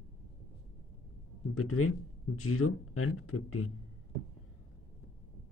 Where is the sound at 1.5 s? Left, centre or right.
Left.